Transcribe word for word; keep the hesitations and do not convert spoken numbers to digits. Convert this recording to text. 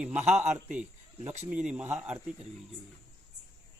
મહાઆરતી, લક્ષ્મીજીની મહાઆરતી કરવી જોઈએ.